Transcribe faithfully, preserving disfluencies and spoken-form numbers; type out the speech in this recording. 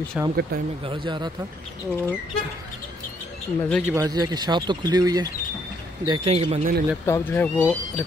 शाम के टाइम में घर जा रहा था और मज़े की बात यह है कि शॉप तो खुली हुई है। देखते हैं कि बंदे ने लैपटॉप जो है वो।